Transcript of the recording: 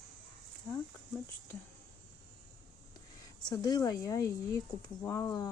Так, бачите. Садила я її, купувала.